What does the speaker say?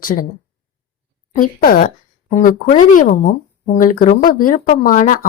வச்சிடுங்க. இப்ப உங்க குலதெய்வமும் உங்களுக்கு ரொம்ப விருப்பமான